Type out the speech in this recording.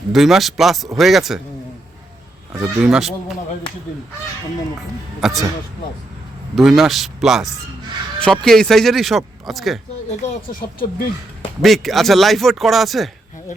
2 মাস plus হয়ে গেছে। আচ্ছা, 2 মাস। বলবো না ভাই বেশি দিন, অন্য মতন। আচ্ছা। 2 মাস প্লাস। 2 মাস প্লাস। সব কি এই সাইজেরই সব আজকে? এটা হচ্ছে সবচেয়ে বিগ। বিগ। আচ্ছা, লাইফ ওয়েট করা আছে? হ্যাঁ।